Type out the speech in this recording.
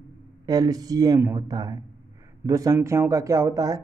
LCM होता है। दो संख्याओं का क्या होता है?